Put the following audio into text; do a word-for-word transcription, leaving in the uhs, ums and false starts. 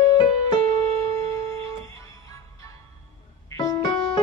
(no speech)